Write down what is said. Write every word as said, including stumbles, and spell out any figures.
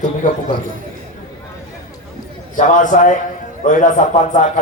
तुम्ही का पुकारला? शबास आहे रोहिदास अप्पांचा.